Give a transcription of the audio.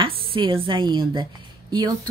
Acesa ainda. E eu tô